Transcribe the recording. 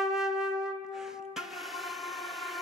(no speech)